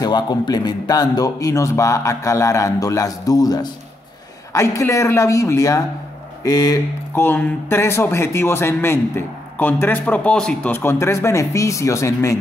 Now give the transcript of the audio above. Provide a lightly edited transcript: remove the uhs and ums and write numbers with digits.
Se va complementando y nos va aclarando las dudas. Hay que leer la Biblia con tres objetivos en mente, con tres propósitos, con tres beneficios en mente.